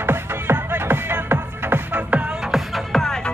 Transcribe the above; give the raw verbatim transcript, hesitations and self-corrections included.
Hoje a noite é nossa, me mostra o que tu faz.